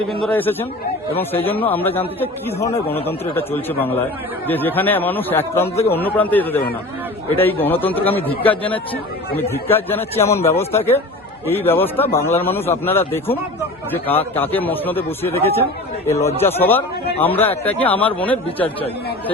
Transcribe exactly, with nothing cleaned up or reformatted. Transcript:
বৃন্দরা এসেছেন এবং সেই জন্য আমরা জানতে চাই কি ধরনের গণতন্ত্র এটা চলছে বাংলায়, যে যেখানে মানুষ এক প্রান্ত থেকে অন্য প্রান্তে যেতে দেবে না। এটা এই গণতন্ত্রকে আমি ধিক্কার জানাচ্ছি, আমি ধিক্কার জানাচ্ছি এমন ব্যবস্থাকে। এই ব্যবস্থা বাংলার মানুষ আপনারা দেখুন যে কাকে মসনদে বসিয়ে রেখেছেন, এ লজ্জা সবার। আমরা একটা কি আমার বোনের বিচার চাই।